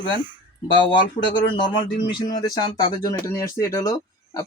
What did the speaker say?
বা ওয়াল ফুটা করবেন, নর্মাল ড্রিল মেশিনের মধ্যে চান, তাদের জন্য এটা নিয়ে আসছি। এটা হলো।